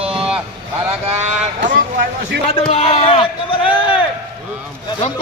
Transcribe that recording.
Balaghat.